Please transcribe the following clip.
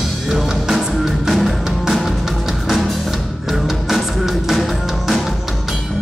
You're not good again. You're not good again.